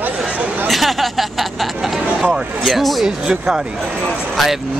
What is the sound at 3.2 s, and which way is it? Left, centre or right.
Speech, centre.